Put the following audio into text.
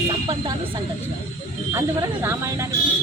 సంబంధాలు, సంఘర్షణలు. అందువలన రామాయణాన్ని గురించి.